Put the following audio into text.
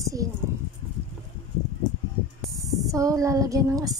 Asin. So, lalagyan ng asin.